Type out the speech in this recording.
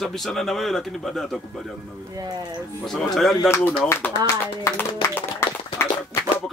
Atabishana na wewe, lakini baadaye atakubaliana na wewe. Yes. Kwa sababu tayari ndani wewe unaomba. Hallelujah. Atakupa hapo.